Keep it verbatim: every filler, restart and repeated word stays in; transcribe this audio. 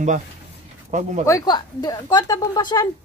Bomba. Kuha bomba. Uy, kwa, kuha ta bomba siyan.